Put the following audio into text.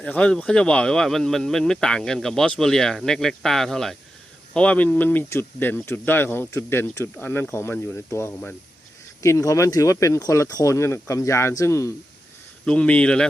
เขาจะบอกไว้ว่ามันไม่ต่างกันกับ Boswellia neglecta เท่าไหร่ เพราะว่ามันมีจุดเด่นจุดด้อยของจุดเด่นจุดอันนั้นของมันอยู่ในตัวของมัน กลิ่นของมันถือว่าเป็นคนละโทนกันกับกำยาน ซึ่ง ลุงมีเลยนะ